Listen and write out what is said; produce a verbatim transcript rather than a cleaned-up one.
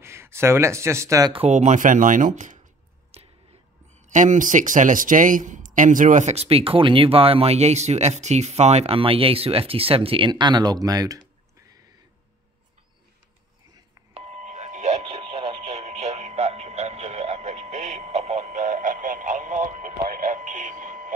So let's just uh, call my friend Lionel. M six L S J, M zero F X B calling you via my Yaesu F T five and my Yaesu F T seventy in analog mode. M six L S J returning back to M zero F X B. I'm on uh, F M analog with my F T.